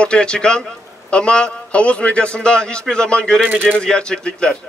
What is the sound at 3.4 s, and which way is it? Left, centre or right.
Speech, right.